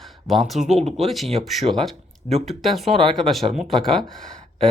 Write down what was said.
Vantuzlu oldukları için yapışıyorlar. Döktükten sonra arkadaşlar mutlaka